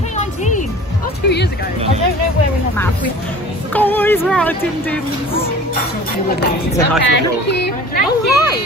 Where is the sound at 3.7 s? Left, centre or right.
Centre.